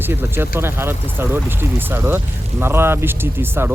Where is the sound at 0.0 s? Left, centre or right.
Right.